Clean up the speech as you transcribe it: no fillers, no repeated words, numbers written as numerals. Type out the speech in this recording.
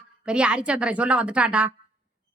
பெரிய ஹரிச்சந்திரன் சொல்ல வந்துட்டான்டா.